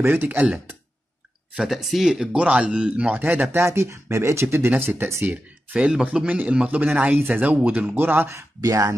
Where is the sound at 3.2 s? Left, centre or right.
Right.